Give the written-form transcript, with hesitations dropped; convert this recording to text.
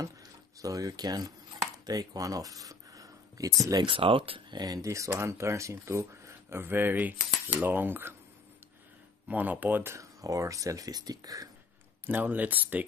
So you can take one of its legs out, and this one turns into a very long monopod or selfie stick. Now let's take